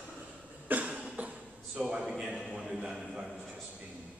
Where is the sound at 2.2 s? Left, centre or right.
Centre.